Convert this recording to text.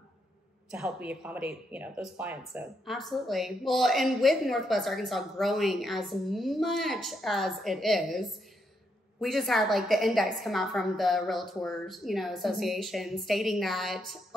to help me accommodate, you know, those clients. So absolutely. Well, and with Northwest Arkansas growing as much as it is, we just had like the index come out from the Realtors, you know, Association stating that